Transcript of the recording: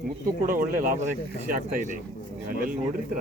ಮುತ್ತು ಕೂಡ ಒಳ್ಳೆ ಲಾಭದಾಯಕ ಕೃಷಿ ಆಗ್ತಾ ಇದೆ. ನೀವು ಅಲ್ಲೆಲ್ಲಿ ನೋಡಿರ್ತೀರ.